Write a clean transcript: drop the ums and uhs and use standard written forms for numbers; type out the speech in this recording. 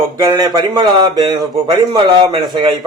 ಒಗ್ಗರಣೆ ಪರಿಮಳ, ಬೇವಿನ ಸೊಪ್ಪು ಪರಿಮಳ, ಮೆಣಸಿನಕಾಯಿ.